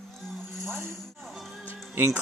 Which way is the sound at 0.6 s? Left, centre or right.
Right.